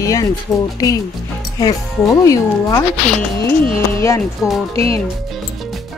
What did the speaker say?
N 14. F O U R T E E N 14.